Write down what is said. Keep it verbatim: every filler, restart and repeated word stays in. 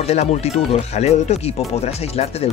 De la multitud o el jaleo de tu equipo, podrás aislarte del